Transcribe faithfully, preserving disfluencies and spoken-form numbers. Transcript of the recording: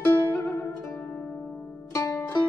(no speech)